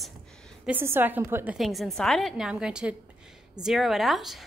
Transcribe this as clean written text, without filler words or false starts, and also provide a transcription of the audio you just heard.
This is so I can put the things inside it. Now I'm going to zero it out.